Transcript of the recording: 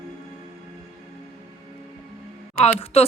А от хто